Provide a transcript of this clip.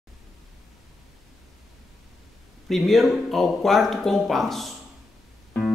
Primeiro ao quarto compasso.